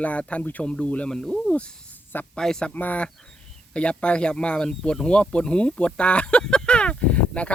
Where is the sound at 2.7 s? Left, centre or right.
Left.